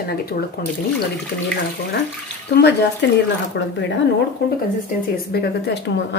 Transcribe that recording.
ಚೆನ್ನಾಗಿ ತೊಳ್ಕೊಂಡಿದ್ದೀನಿ. ಇವಾಗ ಇದಕ್ಕೆ ನೀರನ್ನ ಹಾಕೋಣ. ತುಂಬ ಜಾಸ್ತಿ ನೀರನ್ನ ಹಾಕೊಳ್ಳೋದು ಬೇಡ, ನೋಡಿಕೊಂಡು ಕನ್ಸಿಸ್ಟೆನ್ಸಿ ಎಷ್ಟು ಬೇಕಾಗುತ್ತೆ ಅಷ್ಟು.